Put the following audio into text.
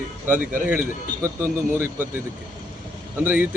ಪ್ರಾಧಿಕಾರ ಹೇಳಿದೆ 21/3/25ಕ್ಕೆ. ಅಂದರೆ ಈ.